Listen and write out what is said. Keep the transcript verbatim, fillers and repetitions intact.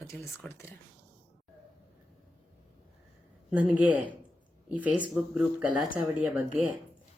ತಿಳಿಸ್ಕೊಡ್ತೀರಾ? ನನಗೆ ಈ Facebook group ಕಲಾಚಾವಡಿಯ ಬಗ್ಗೆ.